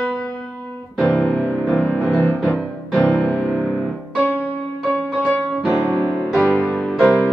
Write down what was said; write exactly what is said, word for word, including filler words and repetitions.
(no speech)